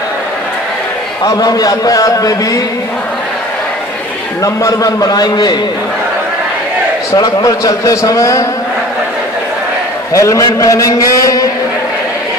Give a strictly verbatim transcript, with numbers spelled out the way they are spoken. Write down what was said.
अब हम यातायात में भी नंबर वन बनाएंगे। सड़क पर चलते समय हेलमेट पहनेंगे।